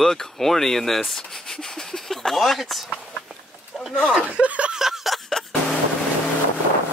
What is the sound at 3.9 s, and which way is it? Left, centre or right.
Speech, centre.